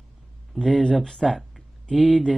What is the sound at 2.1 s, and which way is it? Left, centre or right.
Speech, left.